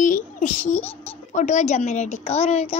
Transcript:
Photo जब मेरा decor होता।